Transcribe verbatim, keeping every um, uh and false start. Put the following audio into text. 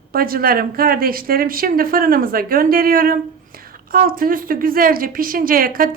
Bacılarım, kardeşlerim, şimdi fırınımıza gönderiyorum. Altı üstü güzelce pişinceye kadar.